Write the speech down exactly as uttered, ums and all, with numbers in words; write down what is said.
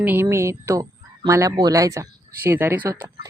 नेहमी तो मला बोलायचा. शेजारीच होता.